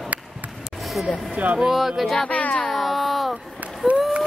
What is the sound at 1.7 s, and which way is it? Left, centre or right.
Speech, centre.